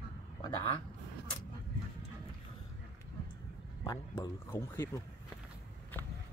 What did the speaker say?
Quá đã. Bánh bự khủng khiếp luôn.